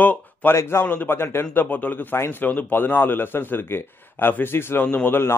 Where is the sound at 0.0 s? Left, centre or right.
Left.